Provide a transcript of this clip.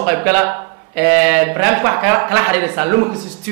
Qayb gala barnaamijka waxaa kala xiriiraysaa Lumix.